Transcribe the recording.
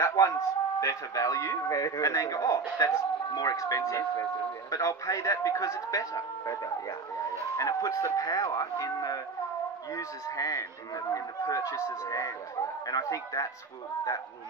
That one's better value, and then go, oh, that's more expensive, Expensive, yeah. But I'll pay that because it's better. Better, yeah. And it puts the power in the user's hand, in the purchaser's hand. And I think that will.